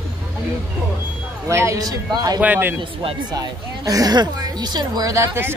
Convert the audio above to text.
Yeah, you should buy. I love this website. You should wear that this.